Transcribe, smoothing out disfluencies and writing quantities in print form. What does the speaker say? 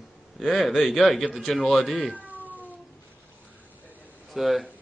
Yeah, there you go. You get the general idea. So.